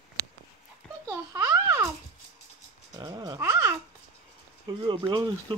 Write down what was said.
Look at hat. Ah. Hat. I'm gonna be honest.